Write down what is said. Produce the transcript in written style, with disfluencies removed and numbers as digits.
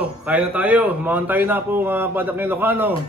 Kain na tayo. Mangan tayo na po mga padak ng Ilocano.